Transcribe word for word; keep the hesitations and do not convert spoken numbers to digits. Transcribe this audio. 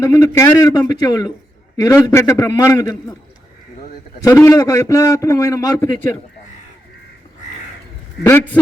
ముందు క్యారియర్ పంపించేవాళ్ళు, ఈరోజు బిడ్డ బ్రహ్మాండంగా తింటున్నారు. చదువులో ఒక విప్లవాత్మకమైన మార్పు తెచ్చారు. డ్రగ్స్.